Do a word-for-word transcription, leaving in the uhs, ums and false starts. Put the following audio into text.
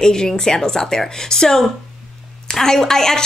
Aging sandals out there. So I, I actually